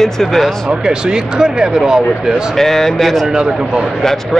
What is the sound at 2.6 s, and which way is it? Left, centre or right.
Speech, centre.